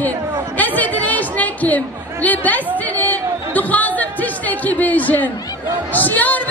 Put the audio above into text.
Ez ê dirêj nekim, lê bes tenê dixwazim tiştekî bêjim. Şiyar.